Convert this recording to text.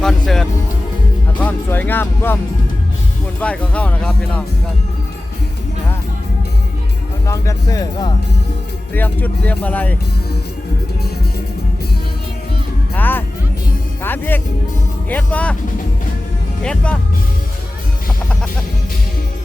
คอนเสิร์ต ความสวยงามความ วุ่นวายของเขานะครับพี่น้องก็ นะฮะ น้องๆแดนเซอร์ก็ เตรียมชุดเตรียมอะไร หา ขาพริก เผ็ดปะ เผ็ดปะ